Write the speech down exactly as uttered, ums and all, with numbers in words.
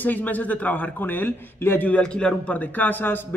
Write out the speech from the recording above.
Seis meses de trabajar con él, le ayudé a alquilar un par de casas.